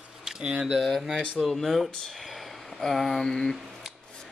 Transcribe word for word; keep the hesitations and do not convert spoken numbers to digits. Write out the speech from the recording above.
And a nice little note. Um,